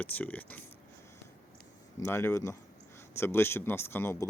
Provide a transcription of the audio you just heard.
Працює. Далі видно. Це ближче до нас така.